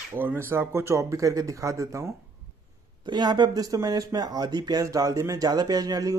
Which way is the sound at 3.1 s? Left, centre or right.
Right.